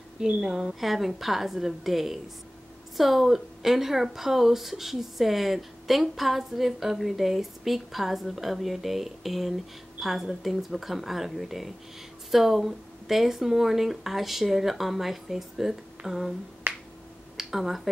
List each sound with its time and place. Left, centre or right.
0.2 s a woman's voice: centre
16.6 s finger snapping: right
17.4 s speech: centre